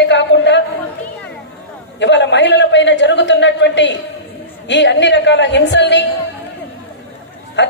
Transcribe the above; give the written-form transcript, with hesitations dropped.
కాకుండా ఇవాళ మహిళల పైన జరుగుతున్నటువంటి ఈ అన్ని రకాల హింసల్ని,